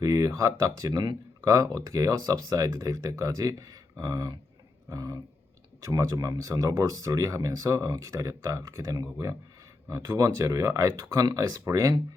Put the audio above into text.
그 화딱지는가 어떻게 해요? subside 될 때까지 조마조마하면서 nervously 하면서 기다렸다. 그렇게 되는 거고요. 두 번째로요. I took an aspirin.